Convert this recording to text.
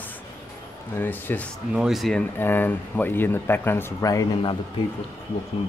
And it's just noisy, and what you hear in the background is the rain and other people walking.